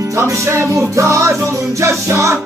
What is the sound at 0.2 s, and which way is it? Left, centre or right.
Music, right.